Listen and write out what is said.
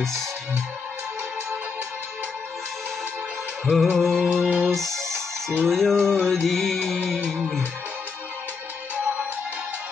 Oh, Suyodi.